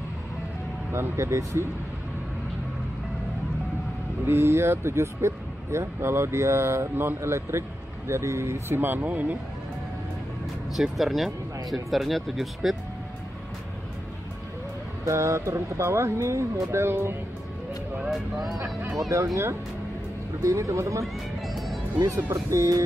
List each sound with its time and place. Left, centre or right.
0.9 s speech: right
4.3 s speech: right
9.0 s speech: right
10.7 s speech: centre
15.0 s speech: right
18.1 s speech: centre
18.6 s speech: right
19.0 s speech: right
20.4 s speech: right
22.0 s speech: right